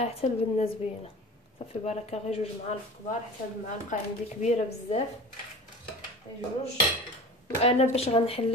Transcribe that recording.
حتى البنه زوينة. صافي بركة غير جوج معالق كبار، حتى المعلقة عندي كبيرة بزاف، غير جوج. وأنا باش غنحل.